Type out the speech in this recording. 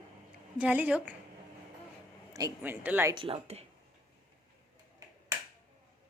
झाली झोप? एक मिनिट, लाईट लावते.